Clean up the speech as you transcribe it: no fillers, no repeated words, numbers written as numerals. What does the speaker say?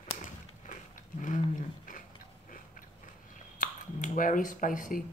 Very spicy.